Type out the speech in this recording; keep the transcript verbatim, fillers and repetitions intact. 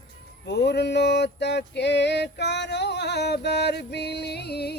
পূর্ণতাকে করো আবার বিলীন।